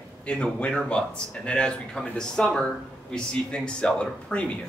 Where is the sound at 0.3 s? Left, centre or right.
Centre.